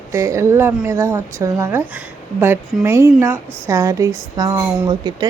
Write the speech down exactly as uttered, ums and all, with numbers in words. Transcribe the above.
எல்லாமே தான் வச்சுருந்தாங்க. பட் மெயினாக சாரீஸ் தான் அவங்கக்கிட்ட.